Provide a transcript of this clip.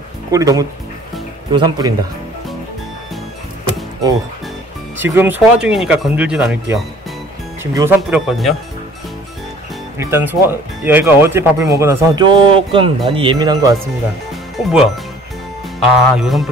꼬리 너무 요산 뿌린다. 오, 지금 소화 중이니까 건들진 않을게요. 지금 요산 뿌렸거든요. 일단 소화, 얘가 어제 밥을 먹어놔서 조금 많이 예민한 것 같습니다. 어, 뭐야? 아, 요산.